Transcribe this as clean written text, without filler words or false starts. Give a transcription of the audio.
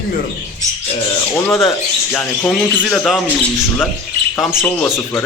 Bilmiyorum. Onunla da yani Kong'un kızıyla daha mı iyi uyuşurlar? Tam şov vasıfları.